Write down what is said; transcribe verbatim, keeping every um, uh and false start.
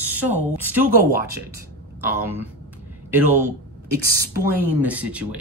So, still go watch it. Um, it'll explain the situation.